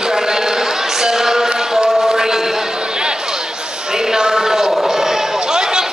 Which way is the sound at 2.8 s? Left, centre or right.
Right.